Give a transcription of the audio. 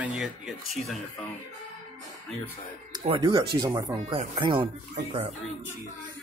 Man, you get cheese on your phone. On your side. Oh, I do got cheese on my phone. Crap. Hang on. Oh, crap. You're eating cheesy.